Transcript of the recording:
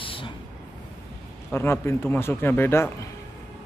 Karena pintu masuknya beda.